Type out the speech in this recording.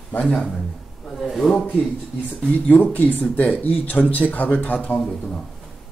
맞냐 안 맞냐? 맞아요. 요렇게 있을 때 이 전체 각을 다 더하면 몇 도 나와?